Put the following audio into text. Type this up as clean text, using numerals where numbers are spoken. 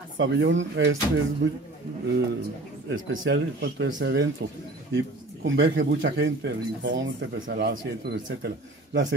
Pabellón es muy especial en cuanto a ese evento y converge mucha gente, Rincón, Tepezalá, Cientos, etcétera. La